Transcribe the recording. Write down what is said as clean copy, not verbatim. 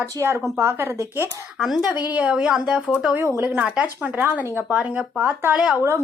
காட்சியாக இருக்கும் பார்க்கறதுக்கே. அந்த வீடியோவையும் அந்த ஃபோட்டோவையும் உங்களுக்கு நான் அட்டாச் பண்ணுறேன். அதை நீங்கள் பாருங்கள். பார்த்தாலே அவ்வளோ.